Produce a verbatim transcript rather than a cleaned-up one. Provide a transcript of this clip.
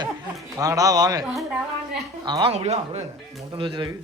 வாங்கடா வாங்க. வாங்கடா வாங்க. ஆ வாங்க, அப்படி வாங்க. மொத்தம் வச்சிருக்கு.